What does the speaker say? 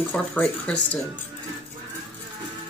Incorporate Kristen.